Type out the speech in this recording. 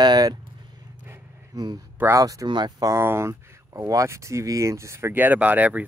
Bed and browse through my phone or watch TV and just forget about everything.